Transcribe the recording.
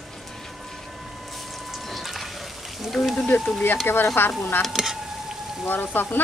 দুই দুটো তুলি, একেবারে পারবো না, বড় চপ না।